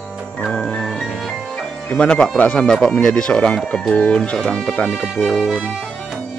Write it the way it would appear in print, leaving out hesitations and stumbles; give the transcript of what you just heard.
Oh. Gimana Pak perasaan Bapak menjadi seorang pekebun, seorang petani kebun?